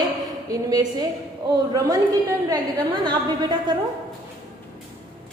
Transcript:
इनमें से। और रमन की टर्न रह गई। रमन आप भी बेटा करो।